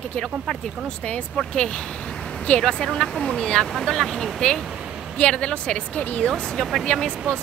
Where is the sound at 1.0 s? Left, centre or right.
Left.